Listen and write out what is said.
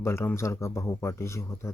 बलरामसारखा भाऊ पाठीशी होता.